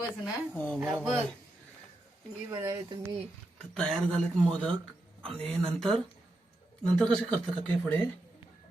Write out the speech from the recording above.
बस ना. हो, बरोबर. बघ, मी बनवले तुम्ही. तर तयार झालेत मोदक आणि नंतर नंतर कसे करतं का ते पुढे?